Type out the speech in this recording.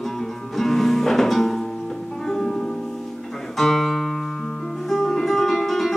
(no speech)